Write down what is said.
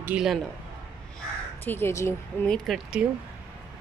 गीला ना हो। ठीक है जी, उम्मीद करती हूँ।